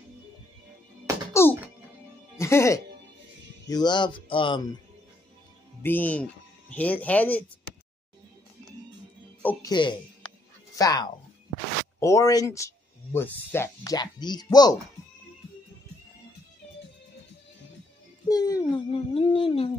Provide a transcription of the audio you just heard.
Ooh! You love being headed? Okay. Foul. Orange. What's that, Japanese? Whoa!